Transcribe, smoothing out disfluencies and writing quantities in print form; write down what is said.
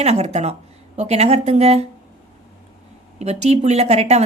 நகர்த்தணும். Okay, நகர்த்துங்க. இப்போ D புள்ளியில் கரெக்டாக.